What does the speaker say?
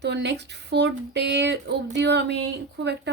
তো next 4 day অবধিও আমি খুব একটা।